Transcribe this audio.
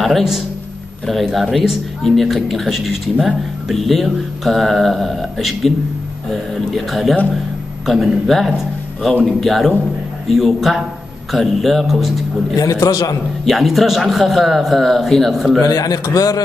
Ṛṛayes. Iraɣa-yi-d ṛṛayes, yenna-yi qa ggen xac lijtimaɛ, belli qa ac-ggen liqala, qa men beɛd ɣa uneggaru yuqeɛ, qa lla, qa wa sen-tegg bu liqala. Yeɛni trajɛen. Yeɛni trajɛen x ina. Yeɛni qber.